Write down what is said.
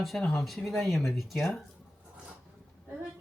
Sene hamsi bile yemedik ya. Evet.